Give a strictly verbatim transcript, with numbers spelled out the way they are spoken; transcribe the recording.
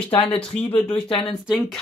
Durch deine Triebe, durch deinen Instinkt.